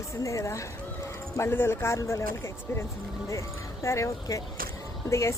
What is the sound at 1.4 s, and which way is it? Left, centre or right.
A woman's voice, left.